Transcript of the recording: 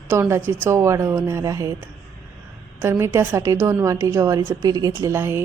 तोंडाची चव वाढवणारे आहेत. तर मी त्यासाठी 2 वाटी ज्वारीचं पीठ घेतलेलं आहे.